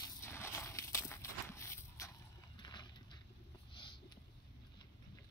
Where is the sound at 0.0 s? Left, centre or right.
Centre.